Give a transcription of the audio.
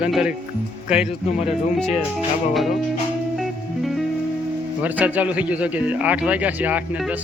અંદર કઈ રીતનો મારે રૂમ છે ધાબાવાળો. વરસાદ ચાલુ થઈ ગયો છે કે 8 વાગ્યા છે, 8:10.